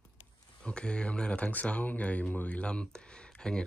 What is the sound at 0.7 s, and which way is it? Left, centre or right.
Speech, centre.